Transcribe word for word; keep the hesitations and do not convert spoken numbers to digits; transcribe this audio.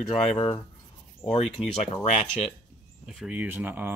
Screwdriver, or you can use like a ratchet if you're using a,